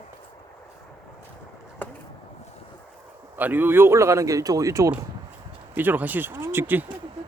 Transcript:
아니, 요 올라가는 게 이쪽으로 가시죠. 직진.